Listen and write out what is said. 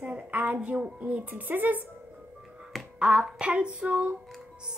And you need some scissors, a pencil,